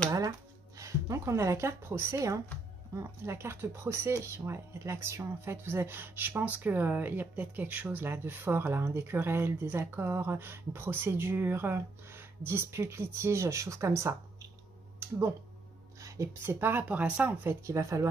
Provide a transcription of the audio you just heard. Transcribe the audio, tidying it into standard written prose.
Voilà. Donc, on a la carte procès, hein. La carte procès, ouais, il y a de l'action en fait. Je pense qu'il y a peut-être quelque chose là de fort, là, hein, des querelles, des accords, une procédure, dispute, litige, choses comme ça. Bon, et c'est par rapport à ça en fait qu'il va falloir